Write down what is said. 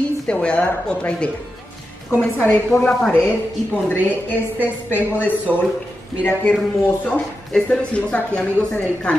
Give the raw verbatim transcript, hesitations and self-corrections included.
Y te voy a dar otra idea. Comenzaré por la pared y pondré este espejo de sol. Mira qué hermoso. Este lo hicimos aquí, amigos, en el canal.